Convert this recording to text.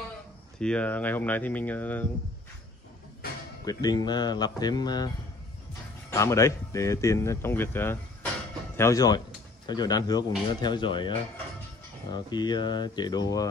Thì ngày hôm nay thì mình quyết định lắp thêm cam ở đấy để tiện trong việc theo dõi đàn hươu cũng như theo dõi cái chế độ.